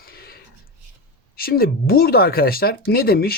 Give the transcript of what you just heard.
Şimdi burada arkadaşlar ne demiş?